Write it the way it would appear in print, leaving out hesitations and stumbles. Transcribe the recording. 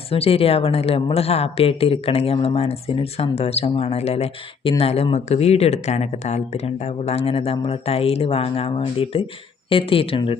ശരിയാവണമല്ലോ. നമ്മൾ ഹാപ്പി ആയിട്ട് ഇരിക്കണമെങ്കിൽ നമ്മളെ മനസ്സിനൊരു സന്തോഷം വേണമല്ലോ അല്ലേ? എന്നാലും നമുക്ക് വീഡിയോ എടുക്കാനൊക്കെ താല്പര്യം ഉണ്ടാവുള്ളൂ. അങ്ങനെ നമ്മൾ ടൈല് വാങ്ങാൻ വേണ്ടിയിട്ട് എത്തിയിട്ടുണ്ട്.